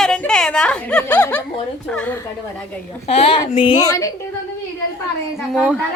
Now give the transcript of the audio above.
വരണ്ടേതാ? മോനും ചോറ് കൊടുക്കാണ്ട് വരാൻ കഴിയും. നീ മോനുണ്ടെന്നൊന്നും വീഡിയോയിൽ പറയണ്ട.